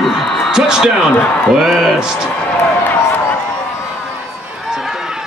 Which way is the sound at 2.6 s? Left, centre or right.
Left.